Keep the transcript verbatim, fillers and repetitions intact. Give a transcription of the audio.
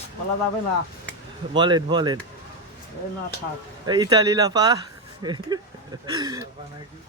বলা যাবে না। বলেন বলেন। এ না থাক। ইতালি লাফা।